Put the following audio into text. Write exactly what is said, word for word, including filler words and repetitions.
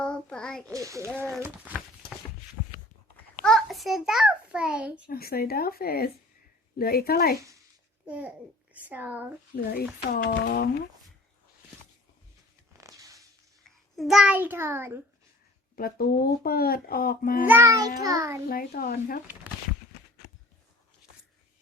เปิดอีกหนึ่งโอ้เซดาเฟส ใส่ดาวเฟสเหลืออีกเท่าไหร่ หนึ่งสอง เหลืออีกสอง ได้ทอน ประตูเปิดออกมา ได้ แล้ว ถอน ไล่ตอนครับ